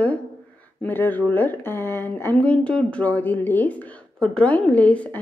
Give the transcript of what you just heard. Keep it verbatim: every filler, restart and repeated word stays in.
Mirror ruler and I'm going to draw the lace. For drawing lace,